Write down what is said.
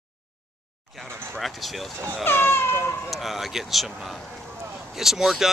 Out on the practice field, getting some work done.